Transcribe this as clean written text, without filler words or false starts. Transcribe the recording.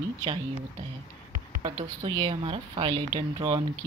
चाहिए होता है। और दोस्तों ये हमारा फाइलोडेंड्रॉन की।